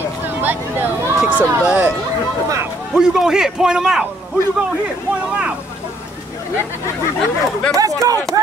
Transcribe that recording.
Kick some butt. Who you gonna hit? Point them out. Who you gonna hit? Point them out. Let's go.